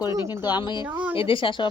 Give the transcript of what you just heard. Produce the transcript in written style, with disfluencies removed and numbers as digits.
করিনি, কিন্তু আমি এদেশে আসার।